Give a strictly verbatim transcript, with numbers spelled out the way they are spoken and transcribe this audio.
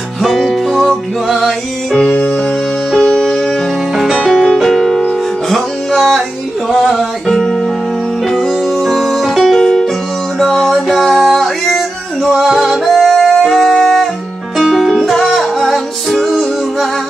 Hong phok lua in hong ngai lua in tu no na in nuam e nang sunga.